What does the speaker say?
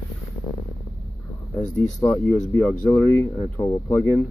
SD slot, USB auxiliary, and a 12-volt plug-in.